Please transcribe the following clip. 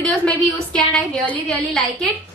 Videos में भी use किया and I really really like it.